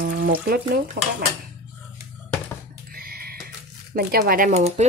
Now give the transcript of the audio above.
1 lít nước thôi các bạn. Mình cho vào đây 1 lít.